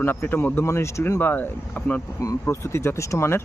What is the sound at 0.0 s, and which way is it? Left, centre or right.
Speech, left.